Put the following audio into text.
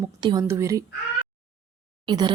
ಮುಕ್ತಿ ಹೊಂದುವಿರಿ. ಇದರ.